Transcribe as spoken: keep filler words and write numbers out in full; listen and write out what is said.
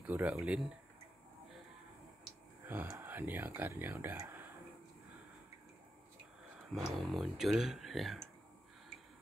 Figura ulin. Nah, ini akarnya udah mau muncul ya.